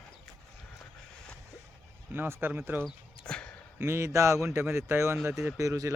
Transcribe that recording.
नमस्कार मित्र, मी 10 गुंठ्यामध्ये तैवान जातीच्या पेरूची.